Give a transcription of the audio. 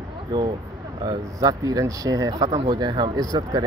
जो ज़ाती रंजिशें हैं ख़त्म हो जाएं, हम इज़्ज़त करें।